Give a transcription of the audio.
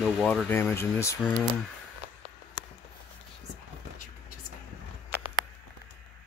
No water damage in this room. She's out, but you can just kind of.